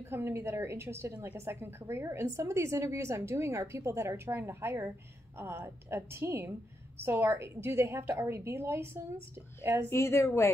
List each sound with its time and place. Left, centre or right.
0.1 s a woman's voice: right
9.8 s speech: left